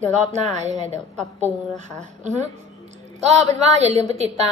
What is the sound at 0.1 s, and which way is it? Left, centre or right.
Speech, right.